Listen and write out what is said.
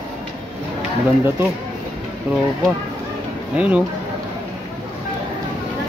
Maganda to. Tropa. Ayun oh.